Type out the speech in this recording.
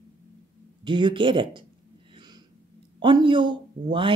Do you get it? On your